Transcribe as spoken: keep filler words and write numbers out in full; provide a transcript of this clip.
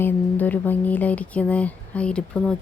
എന്തൊരു ഭംഗിയിലായിരിക്കുന്നത് ആ ഇരിപ്പ് നോക്കി.